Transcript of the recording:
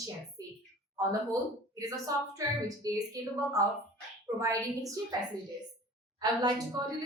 Efficiency. On the whole, it is a software which is capable of providing extreme facilities. I would like to cordially